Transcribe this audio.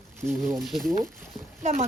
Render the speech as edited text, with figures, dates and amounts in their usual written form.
કેવું છે આમ તો જુઓ. એટલે.